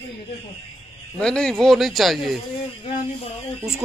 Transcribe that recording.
नहीं नहीं, वो नहीं चाहिए उसको।